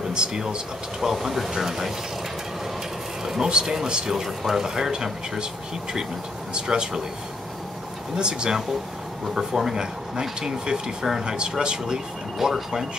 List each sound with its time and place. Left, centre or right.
0.1 s speech: right
1.0 s speech: centre
3.3 s speech: right
6.5 s speech: right
8.2 s speech: right
12.4 s speech: centre